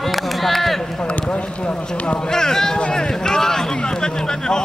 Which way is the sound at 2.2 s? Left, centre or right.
Left.